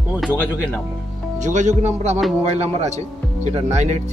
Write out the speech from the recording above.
কোনো যোগাযোগের নাম্বার? যোগাযোগ নাম্বার আমার মোবাইল নাম্বার আছে, যেটা 98।